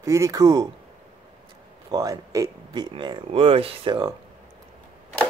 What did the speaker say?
Pretty cool for an 8-bit man. Whoosh, so.